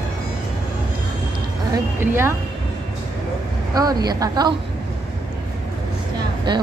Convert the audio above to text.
রিয়া, ও রিয়া তাকাও।